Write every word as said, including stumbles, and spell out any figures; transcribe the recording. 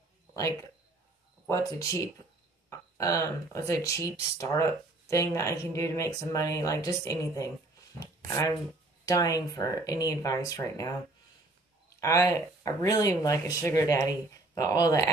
Like, what's a cheap, um, what's a cheap startup thing that I can do to make some money? Like, just anything. I'm dying for any advice right now. I, I really like a sugar daddy, but all the